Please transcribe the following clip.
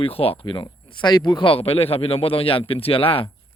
ยคอกพี่น้องใส่ปุ๋ยคอกเข้าไปเลยครับพี่น้องบ่ต้องย่านเป็นเชื้อรา